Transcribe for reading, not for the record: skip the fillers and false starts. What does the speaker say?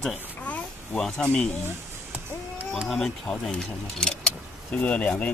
往上面移，往上面调整一下就行了。这个两个。